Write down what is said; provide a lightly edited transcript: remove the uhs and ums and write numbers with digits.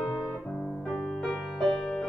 (no speech)